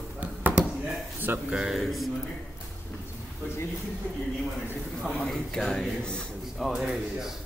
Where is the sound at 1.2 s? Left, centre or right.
Right.